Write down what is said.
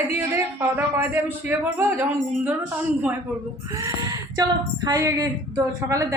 দিয়ে ওদের খাওয়া দাওয়া করে দিয়ে আমি শুয়ে পড়বো, যখন ঘুম ধরবো তখন ঘুমায় পড়বো। চলো খাই আগে, সকালে।